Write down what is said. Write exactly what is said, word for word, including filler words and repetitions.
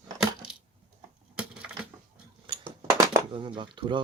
이거는 막 돌아.